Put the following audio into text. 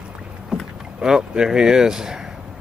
Well, there he is.